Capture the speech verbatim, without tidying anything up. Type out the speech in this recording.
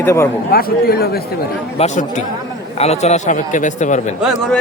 দিতে পারবো? বাষট্টি হলেও বেচতে পারি। বাষট্টি, আলোচনা সাপেক্ষে বেচতে পারবেন।